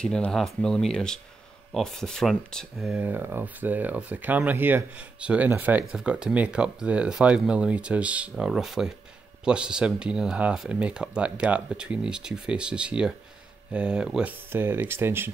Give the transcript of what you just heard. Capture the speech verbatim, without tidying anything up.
And a half millimeters off the front uh, of the of the camera here. So in effect I've got to make up the, the five millimeters uh, roughly plus the seventeen and a half and make up that gap between these two faces here uh, with uh, the extension.